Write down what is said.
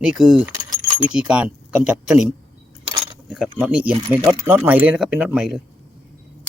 นี่คือ วิธีการกำจัดสนิม นะครับน็อตนี่เอี่ยมเป็นน็อตใหม่เลยนะครับเป็นน็อตใหม่เลย